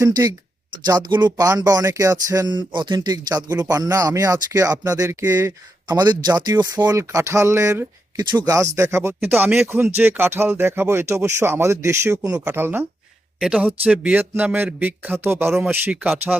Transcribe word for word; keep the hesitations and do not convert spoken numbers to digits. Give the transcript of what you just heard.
Authentic জাতগুলো পান বা অনেকে আছেন অথেন্টিক জাতগুলো পান না। আমি আজকে আপনাদেরকে আমাদের জাতীয় ফল কাঁঠালের কিছু গাছ দেখাবো, কিন্তু আমি এখন যে কাঁঠাল দেখাবো এটা অবশ্য আমাদের দেশীয় কোনো কাঁঠাল না, এটা হচ্ছে ভিয়েতনামের বিখ্যাত বারোমাসি কাঁঠাল।